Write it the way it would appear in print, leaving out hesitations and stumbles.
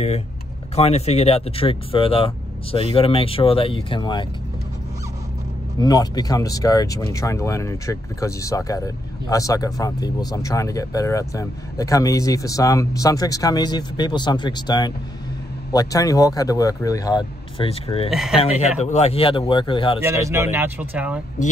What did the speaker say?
I kind of figured out the trick further. So you got to make sure that you can like not become discouraged when you're trying to learn a new trick because you suck at it. Yeah. I suck at front feebles. I'm trying to get better at them. They come easy for some. Some tricks come easy for people, some tricks don't. Like Tony Hawk had to work really hard for his career. Apparently he had to work really hard at Yeah, there's no natural talent.